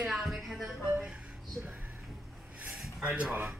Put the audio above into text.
对啊，没开灯，好黑。是的。开就好了。